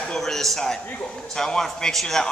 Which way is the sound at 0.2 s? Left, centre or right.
Centre.